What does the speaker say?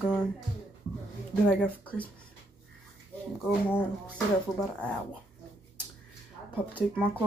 Gun that I got for Christmas. Go home, sit up for about an hour. Probably take my clothes.